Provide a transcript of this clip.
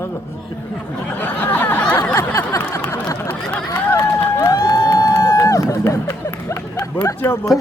멋져.